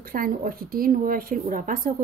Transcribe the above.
Kleine Orchideenröhrchen oder Wasserröhrchen.